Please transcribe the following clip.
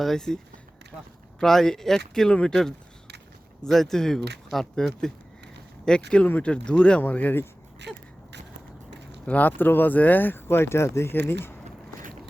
লাগাইছি। প্রায় 1 কিলোমিটার যাইতে হইব হাঁটতে হাঁটতে। 1 কিলোমিটার দূরে আমার গাড়ি। রাত্র বাজে কয়টা দেখে নি।